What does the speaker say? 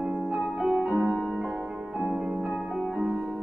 (no speech)